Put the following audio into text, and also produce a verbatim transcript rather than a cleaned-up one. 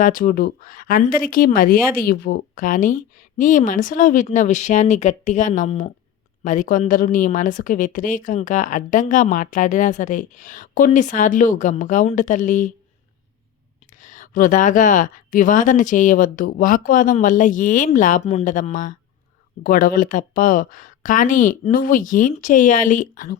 చూడు, అందరికీ మర్యాద ఇవ్వు, కానీ నీ మనసులో విన్న విషయాన్ని గట్టిగా నమ్ము. మరికొందరు నీ మనసుకు వ్యతిరేకంగా అడ్డంగా మాట్లాడినా సరే కొన్నిసార్లు గమ్ముగా ఉండు తల్లి. వృధాగా వివాదన చేయవద్దు. వాగ్వాదం వల్ల ఏం లాభం ఉండదమ్మా, గొడవలు తప్ప. కానీ నువ్వు ఏం చేయాలి అను.